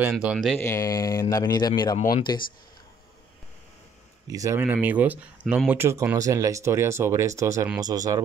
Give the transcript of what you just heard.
¿En dónde? En Avenida Miramontes. Y saben, amigos, no muchos conocen la historia sobre estos hermosos árboles.